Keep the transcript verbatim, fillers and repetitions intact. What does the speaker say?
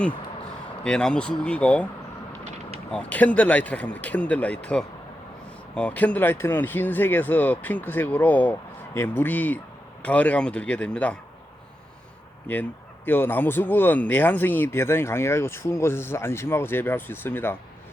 예, 나무 수국이고 어, 캔들라이트라고 합니다. 캔들라이트. 어, 캔들라이트는 흰색에서 핑크색으로 예, 물이 가을에 가면 들게 됩니다. 예, 이 나무 수국은 내한성이 대단히 강해가지고 추운 곳에서 안심하고 재배할 수 있습니다.